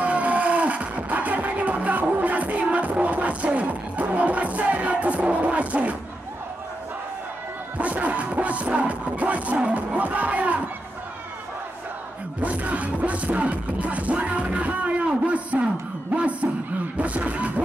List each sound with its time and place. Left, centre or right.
0.0 s music: right
7.7 s music: right
12.4 s music: right
16.1 s a sound: right
17.0 s beatboxing: right